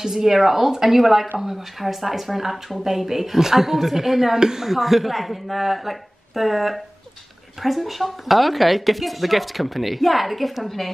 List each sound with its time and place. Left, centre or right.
0.0 s a woman's voice: centre
4.6 s speech: centre